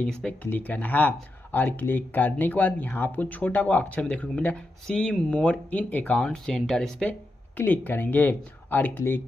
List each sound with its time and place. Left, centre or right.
0.3 s speech: left
6.1 s speech: centre
7.5 s speech: left